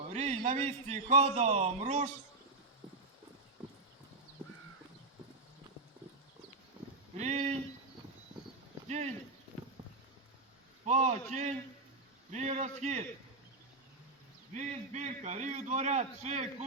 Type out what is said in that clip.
Рій на місці, ходом руш! Рій! Стій! Спочинь! Рій розхід! Рій збірка, рій у дворяд, шику!